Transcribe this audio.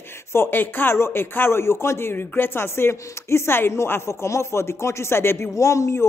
For Ekaro, Ekaro, you come dey regret and say, "If I know, I for comot for the countryside, dem be warn me o."